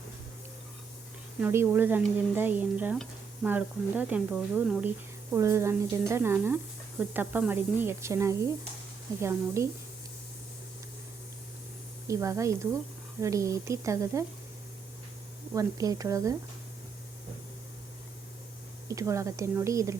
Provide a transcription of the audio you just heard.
ನೋಡಿ, ಉಳಿದ ಅನ್ನದಿಂದ ಏನರ ಮಾಡ್ಕೊಂಡು ತಿನ್ಬೋದು. ನೋಡಿ, ಉಳಿದ ಅನ್ನದಿಂದ ನಾನು ಉತ್ತಪ್ಪ ಮಾಡಿದ್ನಿ, ಎಷ್ಟು ಚೆನ್ನಾಗಿ ಆಗ್ಯಾವ ನೋಡಿ. ಇವಾಗ ಇದು ರೆಡಿ ಐತಿ. ತೆಗೆದು ಒಂದು ಪ್ಲೇಟ್ ಒಳಗೆ ಇಟ್ಕೊಳಕತ್ತೀನಿ ನೋಡಿ. ಇದ್ರ.